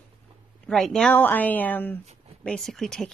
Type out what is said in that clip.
Right now I am basically taking